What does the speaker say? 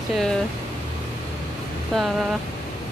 Sarah.